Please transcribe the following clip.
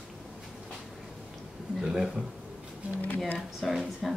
The left, huh? Yeah, sorry, his hand.